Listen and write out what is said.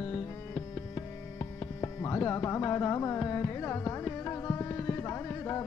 Ma ga pa ma da ma ni da sa ni re sa ni sa ni da.